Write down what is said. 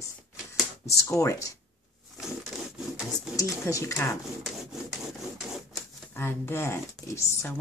And score it as deep as you can. And then it's so